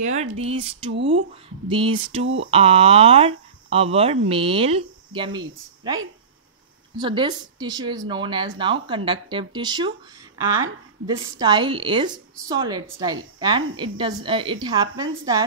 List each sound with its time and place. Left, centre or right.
0.0 s speech: right
0.9 s speech: right
1.7 s a woman's voice: centre
2.2 s speech: right
2.5 s speech: centre
7.0 s a woman's voice: centre